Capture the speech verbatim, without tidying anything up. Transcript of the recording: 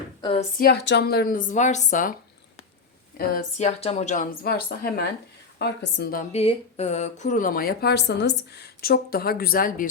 E, siyah camlarınız varsa, e, siyah cam ocağınız varsa hemen arkasından bir e, kurulama yaparsanız çok daha güzel bir